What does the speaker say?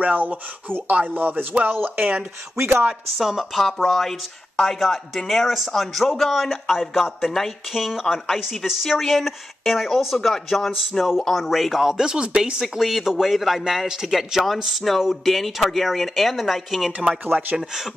Who I love as well, and we got some pop rides. I got Daenerys on Drogon, I've got the Night King on Icy Viserion, and I also got Jon Snow on Rhaegal. This was basically the way that I managed to get Jon Snow, Dany Targaryen, and the Night King into my collection.